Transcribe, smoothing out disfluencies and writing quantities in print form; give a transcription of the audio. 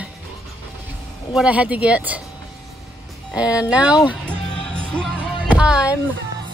What I had to get. And now I'm